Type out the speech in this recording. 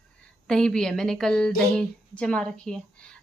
दही भी है, मैंने कल दही जमा रखी है।